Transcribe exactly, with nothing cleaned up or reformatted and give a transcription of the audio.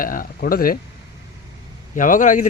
ಕೊಡೋದ್ರಿ? ಯಾವಾಗ ಆಗಿದ್ರಿ?